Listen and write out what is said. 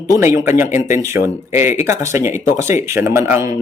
Tunay yung kanyang intensyon, eh ikakasa niya ito kasi siya naman ang